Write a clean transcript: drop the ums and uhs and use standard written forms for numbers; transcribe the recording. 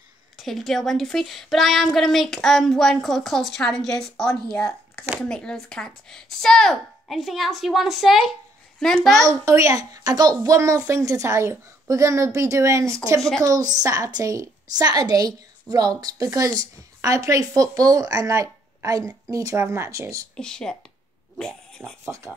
TaylorGirl123. But I am going to make one called Cole's Challenges on here because I can make loads of accounts. So, anything else you want to say? Remember? Well, oh yeah, I got one more thing to tell you. We're going to be doing typical Saturday vlogs because I play football and like I need to have matches. It's shit. Yeah, no, fuck up.